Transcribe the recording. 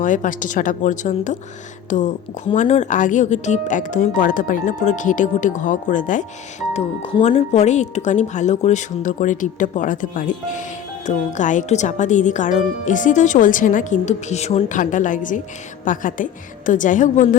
5টা 6টা পর্যন্ত। তো ঘুমানোর আগে ওকে টিপ একদমই পরাতে পারি না, পুরো ঘেটে ঘুটে ঘ করে দেয়। তো ঘুমানোর পরেই একটুখানি ভালো করে সুন্দর করে টিপটা পরাতে পারি। তো গায়ে একটু চাপা দিয়ে দিই, কারণ এসি তো চলছে না, কিন্তু ভীষণ ঠান্ডা লাগছে পাখাতে। তো যাই হোক বন্ধু।